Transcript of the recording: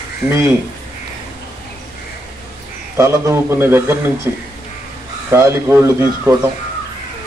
మీ తల దువ్వుకునే దగ్గర నుంచి కాలి గోళ్ళు తీసుకోవటం.